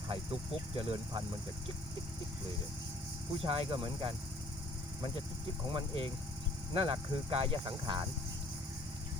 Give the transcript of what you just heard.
ไข่สุกปุ๊บเจริญพันธุ์มันจะจิ๊กจิ๊กจิ๊กเลยเนี่ย ผู้ชายก็เหมือนกัน มันจะจิ๊กจิ๊กของมันเอง นั่นแหละคือกายสังขาร